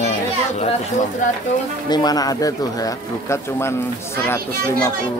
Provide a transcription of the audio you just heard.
150. Ini mana ada tuh ya, brokat cuman 150.